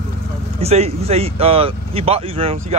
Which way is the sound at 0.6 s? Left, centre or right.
Right.